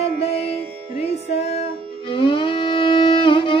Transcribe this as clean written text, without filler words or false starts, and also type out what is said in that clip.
தை ரி ச.